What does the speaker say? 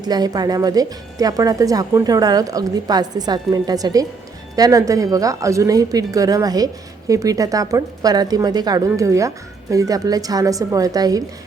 आहे पाण्यामध्ये. ते आपण आता झाकून ठेवणार आहोत अगदी 5 ते 7 मिनिटांसाठी. त्यानंतर हे बघा, अजूनही पीठ गरम आहे. हे पीठ आता आपण परातीमध्ये काढून घेऊया, म्हणजे ते आपल्याला छान असं मळता येईल.